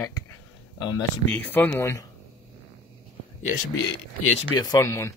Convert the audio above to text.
That should be a fun one. Yeah, it should be a fun one.